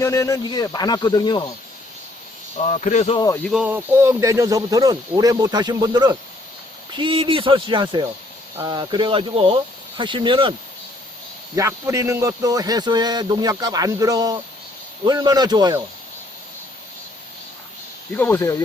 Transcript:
작년에는 이게 많았거든요. 그래서 이거 꼭 내년서부터는 오래 못 하신 분들은 필히 설치하세요. 그래가지고 하시면은 약 뿌리는 것도 해소에 농약값 안 들어. 얼마나 좋아요. 이거 보세요.